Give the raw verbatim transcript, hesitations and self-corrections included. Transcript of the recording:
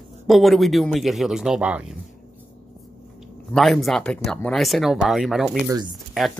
But what do we do when we get here? There's no volume. Volume's not picking up. When I say no volume, I don't mean there's active.